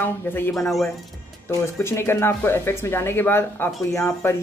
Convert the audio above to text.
जैसे ये बना हुआ है, तो कुछ नहीं करना आपको, एफएक्स में जाने के बाद आपको यहाँ पर।